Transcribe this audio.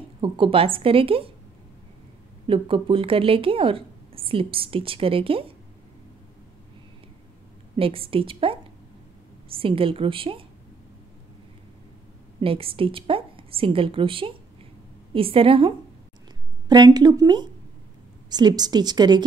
Hook को पास करेंगे, loop को पुल कर लेंगे और स्लिप स्टिच करेंगे। नेक्स्ट स्टिच पर single crochet, next stitch पर सिंगल क्रोशे। इस तरह हम फ्रंट लूप में स्लिप स्टिच करेंगे।